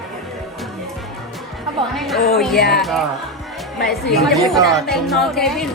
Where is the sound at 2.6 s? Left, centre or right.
Left.